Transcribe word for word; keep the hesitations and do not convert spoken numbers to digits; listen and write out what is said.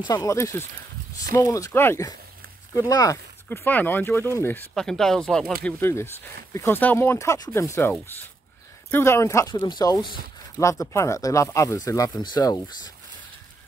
Something like this is small and it's great. It's good laugh. It's good fun. I enjoy doing this. Back in the day, I was like, why do people do this? Because they are more in touch with themselves. People that are in touch with themselves love the planet. They love others. They love themselves.